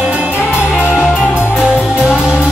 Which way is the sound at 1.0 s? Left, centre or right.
Left.